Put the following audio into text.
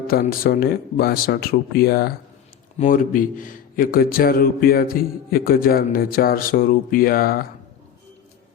362 રૂપિયા. મોરબી 1000 રૂપિયાથી 1400 રૂપિયા.